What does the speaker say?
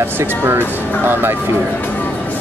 Have 6 birds on my feeder.